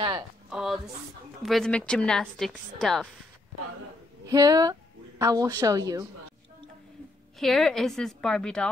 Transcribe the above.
All this rhythmic gymnastics stuff. Here, I will show you. Here is this Barbie doll.